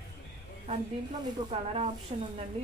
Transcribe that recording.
And దీంట్లో మీకు colour option ఉందండి.